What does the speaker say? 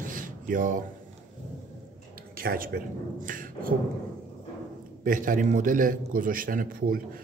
یا کج بره. خب، بهترین مدل گذاشتن پل.